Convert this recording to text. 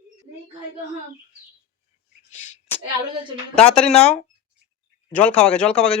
তাড়াতাড়ি নাও, জল খাওয়াকে, জল খাওয়াকে।